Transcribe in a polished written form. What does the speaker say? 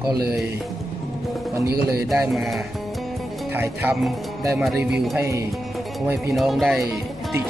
ก็เลย วันนี้ก็เลยได้มา ถ่ายทำได้มารีวิวให้พ่อแม่พี่น้องได้ติ